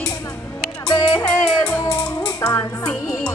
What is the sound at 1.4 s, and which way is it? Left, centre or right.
Music, centre.